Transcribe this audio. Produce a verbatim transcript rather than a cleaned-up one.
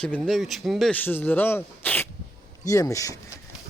Ekibinde üç bin beş yüz lira yemiş.